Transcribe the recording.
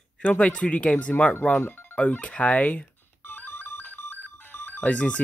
If you want to play 2D games, it might run okay. As you can see,